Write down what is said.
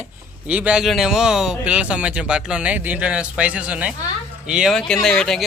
ఈ బ్యాగ్లోనేమో పిల్లలకు సంబంధించిన బట్టలు ఉన్నాయి, దీంట్లోనేమో స్పైసెస్ ఉన్నాయి. ఇవేమో కింద వేయటానికి.